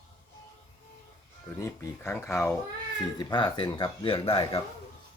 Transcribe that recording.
ตัวนี้ปีกค้างคาว 45 เซนครับ เลือกได้ครับ